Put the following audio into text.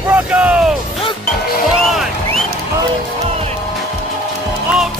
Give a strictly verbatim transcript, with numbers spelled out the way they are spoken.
Bronco! Five! All time! All